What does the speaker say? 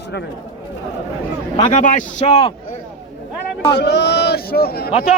পাকা 2200। কত?